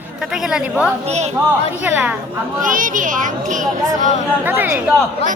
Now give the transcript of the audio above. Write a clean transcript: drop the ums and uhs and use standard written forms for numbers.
তাতে খেলা দিব? কি খেলা? তাতে।